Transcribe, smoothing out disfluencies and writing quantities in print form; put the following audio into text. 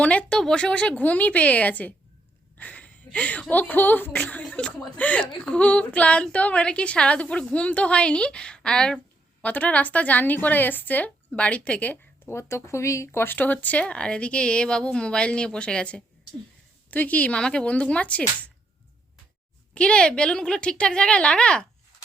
বোনের তো বসে বসে ঘুমই পেয়ে গেছে। ও খুব খুব ক্লান্ত, মানে কি সারা দুপুর ঘুম তো হয়নি, আর অতটা রাস্তা জার্নি করে এসছে বাড়ির থেকে, তো ওর তো খুবই কষ্ট হচ্ছে। আর এদিকে এ বাবু মোবাইল নিয়ে বসে গেছে। তুই কি মামাকে বন্দুক মারছিস? কি রে, বেলুনগুলো ঠিকঠাক জায়গায় লাগা।